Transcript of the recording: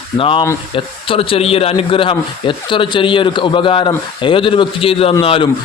നാം എത്ര ചെറിയൊരു അനുഗ്രഹം, എത്ര ചെറിയൊരു ഉപകാരം ഏതൊരു വ്യക്തി ചെയ്തു തന്നാലും.